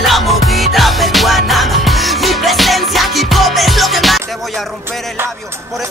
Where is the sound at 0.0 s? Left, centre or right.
Centre.